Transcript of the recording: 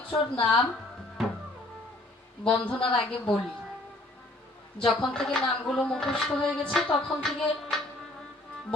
নাম বন্ধনার আগে বলি, যখন থেকে নামগুলো মুখস্থ হয়ে গেছে তখন থেকে।